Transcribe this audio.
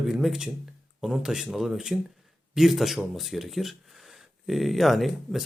Alabilmek için, onun taşını alabilmek için bir taş olması gerekir. Yani mesela